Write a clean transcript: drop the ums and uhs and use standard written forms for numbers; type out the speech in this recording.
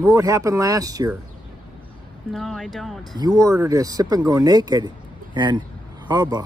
Remember what happened last year? No, I don't. You ordered a sip and go naked and hubba